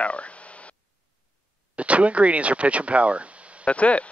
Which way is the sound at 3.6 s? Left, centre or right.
Left.